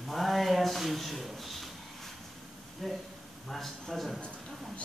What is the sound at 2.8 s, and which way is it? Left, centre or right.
A man's voice, centre.